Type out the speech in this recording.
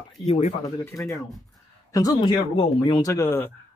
一微法的这个贴片电容，像这种东西，如果我们用这个。